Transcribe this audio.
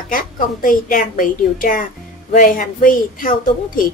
Các công ty đang bị điều tra về hành vi thao túng thị.